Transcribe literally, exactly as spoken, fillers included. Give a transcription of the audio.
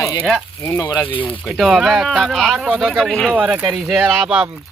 હે? ઊનો વરાજ એવું કર્યું. તો હવે તા- આ કહો છો કે ઊંડો વારે કરી છે યાર, આ.